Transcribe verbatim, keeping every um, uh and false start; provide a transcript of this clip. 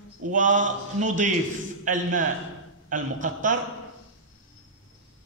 ونضيف الماء المقطر.